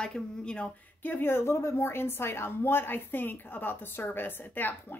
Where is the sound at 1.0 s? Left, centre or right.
Left.